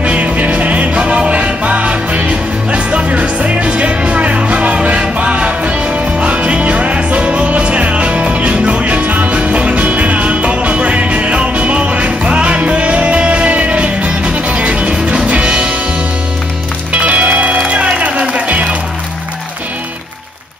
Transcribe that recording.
Me if you can. Come on and fight me. That stuff you're saying's getting round. Come on and fight me. I'll kick your ass all over town. You know your time's a coming, and I'm gonna bring it on. Come on and fight me. You ain't nothing but yellow.